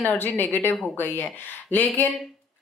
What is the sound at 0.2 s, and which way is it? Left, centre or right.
A woman's voice, left.